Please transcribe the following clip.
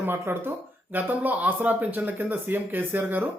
మాట్లాడుతూ గతంలో ఆసరా పింఛన్ల కింద సీఎం కేసీఆర్ గారు